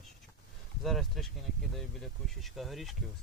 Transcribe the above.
Зараз трішки накидаю біля кущичка горішків.